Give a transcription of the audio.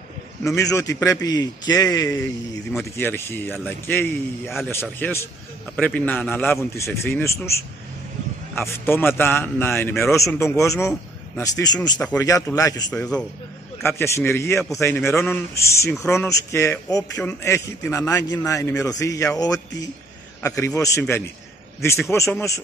Νομίζω ότι πρέπει και η Δημοτική Αρχή αλλά και οι άλλες αρχές πρέπει να αναλάβουν τις ευθύνες τους, αυτόματα να ενημερώσουν τον κόσμο, να στήσουν στα χωριά τουλάχιστον εδώ κάποια συνεργεία που θα ενημερώνουν συγχρόνως και όποιον έχει την ανάγκη να ενημερωθεί για ό,τι ακριβώς συμβαίνει. Δυστυχώς όμως.